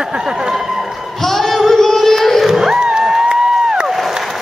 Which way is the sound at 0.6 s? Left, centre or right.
Centre.